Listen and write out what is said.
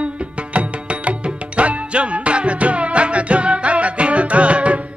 Tajam takajum takajum takadina.